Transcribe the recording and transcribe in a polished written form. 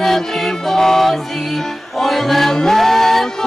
В тривозі, ой, лелеко.